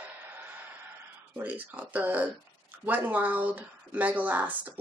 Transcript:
What are these called? The Wet n Wild Megalast